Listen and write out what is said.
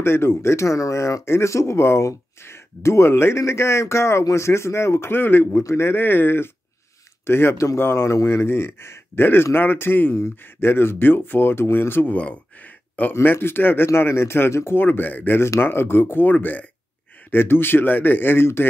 They do. They turn around in the Super Bowl, do a late in the game call when Cincinnati was clearly whipping that ass to help them go on and win again. That is not a team that is built for to win the Super Bowl. Matthew Stafford, that's not an intelligent quarterback. That is not a good quarterback that do shit like that. And he